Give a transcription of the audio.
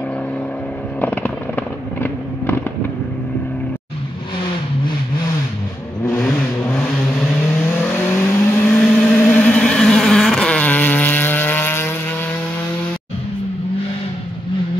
(no speech)